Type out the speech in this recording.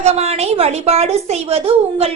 பகவானை வழிபாடு செய்வது உங்கள்